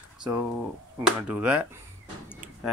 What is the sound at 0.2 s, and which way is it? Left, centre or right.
Speech, centre.